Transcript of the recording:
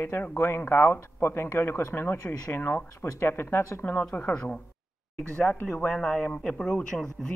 Going out, по 15 minučių išeinu, спустя 15 минут выхожу. Exactly when I am approaching the